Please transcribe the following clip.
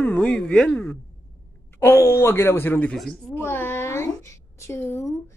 Muy bien. Oh, aquí la pusieron difícil. 1, 2.